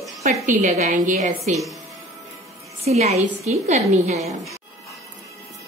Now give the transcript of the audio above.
पट्टी लगाएंगे। ऐसे सिलाई इसकी करनी है अब।